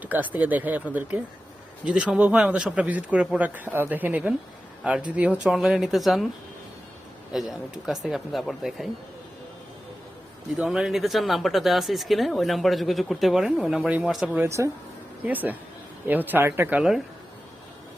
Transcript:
একটু কাছ থেকে দেখাই আপনাদেরকে। যদি সম্ভব হয় আমাদের শপটা ভিজিট করে প্রোডাক্ট দেখে নেবেন। আর যদি হচ্ছে অনলাইনে নিতে চান, এই যে আমি একটু কাছ থেকে আপনাদের আবার দেখাই। যদি অনলাইনে নিতে চান, নাম্বারটা দেওয়া আছে স্ক্রিনে, ওই নাম্বারে যোগাযোগ করতে পারেন। ওই নাম্বারে ইমো হোয়াটসঅ্যাপ রয়েছে, ঠিক আছে। এ হচ্ছে আরেকটা কালার।